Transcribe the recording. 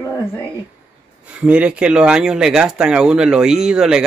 Mire que los años le gastan a uno el oído, le